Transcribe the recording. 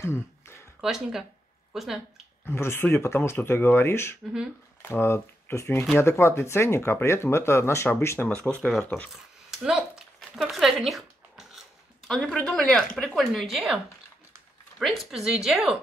Классненько. Вкусно. Просто судя по тому, что ты говоришь, то есть у них неадекватный ценник, а при этом это наша обычная московская картошка. Ну, как сказать, у них... Они придумали прикольную идею. В принципе, за идею.